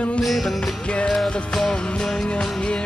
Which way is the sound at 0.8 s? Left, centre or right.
Centre.